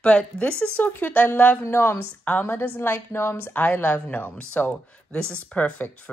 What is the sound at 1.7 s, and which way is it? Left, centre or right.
A woman's voice, left.